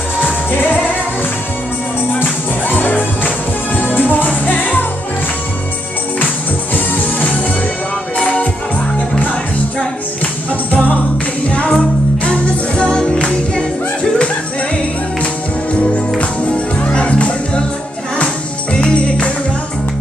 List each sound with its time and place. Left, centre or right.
0.2 s music: left
2.1 s music: left
6.7 s music: left
8.2 s music: left
10.7 s music: left
16.2 s music: left